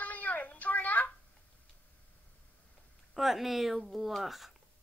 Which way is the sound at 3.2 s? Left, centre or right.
Centre.